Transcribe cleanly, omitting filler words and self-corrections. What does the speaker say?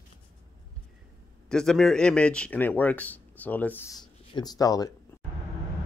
This is the mirror image and it works. So let's install it.